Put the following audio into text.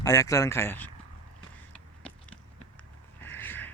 Ayakların kayar.